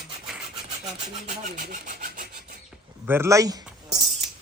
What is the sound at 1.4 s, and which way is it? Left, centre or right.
Rub, right.